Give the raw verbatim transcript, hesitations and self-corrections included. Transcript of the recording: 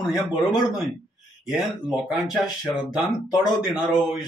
हें बरोबर न्हय. हें लोकांच्या श्रद्धांक तडो दिणारो.